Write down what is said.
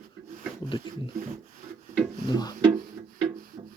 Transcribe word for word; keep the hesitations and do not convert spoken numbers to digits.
Ходить він. Да.